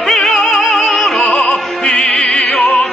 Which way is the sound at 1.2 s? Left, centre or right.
Left.